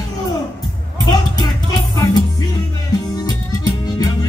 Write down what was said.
Otra copa no sirve. Ya no.